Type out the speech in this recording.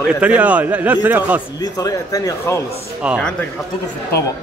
الطريقة، لا، طريقه خاصة. ليه طريقه تانية خالص. يعني عندك حطيته في الطبق.